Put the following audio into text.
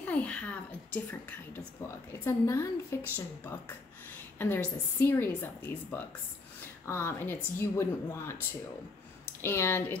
I have a different kind of book. It's a nonfiction book, and there's a series of these books, and it's You Wouldn't Want To. And it